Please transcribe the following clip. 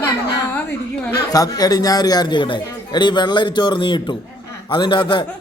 എടി, ഞാനൊരു കാര്യം ചെയ്യട്ടെ. എടി, വെള്ളരിച്ചോറ് നീ ഇട്ടു, അതിന്റെ അകത്ത്.